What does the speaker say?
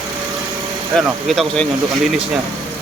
Ayan o, kita ko sa inyo, ang linis niya.